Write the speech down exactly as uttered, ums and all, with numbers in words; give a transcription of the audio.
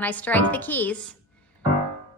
I strike the keys,